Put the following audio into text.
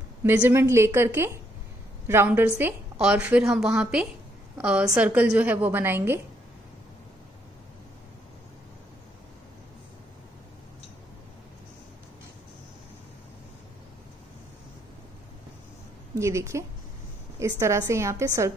Measurement लेकर के rounder से, और फिर हम वहां पे सर्कल जो है वो बनाएंगे। ये देखिए इस तरह से यहाँ पे सर्कल।